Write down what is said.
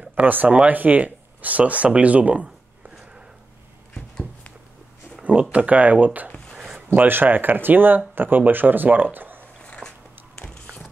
Росомахи с Саблезубом. Вот такая вот большая картина, такой большой разворот.